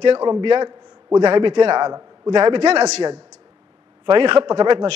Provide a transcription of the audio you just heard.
أولمبياد وذهبيتين عالم وذهبيتين اسياد. فهي خطه تبعتنا.